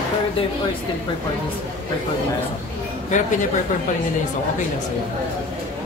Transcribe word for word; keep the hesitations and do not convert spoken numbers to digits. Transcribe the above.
Pero they are still performing, performing the song. Pero piniperform pa rin nila yung song, okay lang sa'yo.